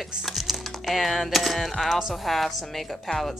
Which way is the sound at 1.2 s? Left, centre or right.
Centre.